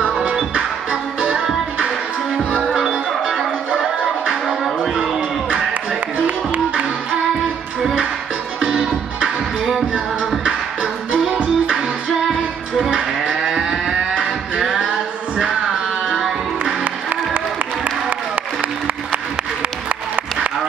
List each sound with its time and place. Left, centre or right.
0.0 s music: right
2.6 s music: right
6.2 s music: right
8.5 s music: right
10.4 s music: right
12.9 s moo: right
16.1 s a sound: centre